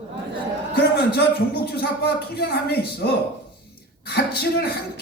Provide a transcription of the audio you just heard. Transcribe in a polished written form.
그러면서 종북주사파 투쟁함에 있어 가치를 함께.